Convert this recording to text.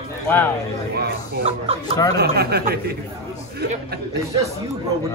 Wow. Start of It's just you, bro.